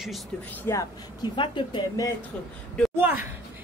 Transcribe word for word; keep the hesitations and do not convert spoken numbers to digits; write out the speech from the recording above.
Juste fiable qui va te permettre de voir.